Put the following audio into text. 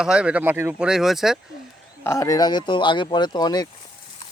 হয়, এটা মাটির উপরেই হয়েছে। আর এর আগে তো আগে পরে তো অনেক।